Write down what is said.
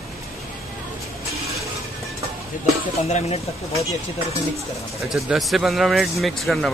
ये 10 से 15 मिनट तक तो बहुत ही अच्छी तरह से मिक्स करना पड़ेगा। अच्छा, 10 से 15 मिनट मिक्स करना।